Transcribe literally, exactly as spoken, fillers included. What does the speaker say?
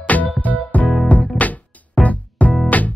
(no speech)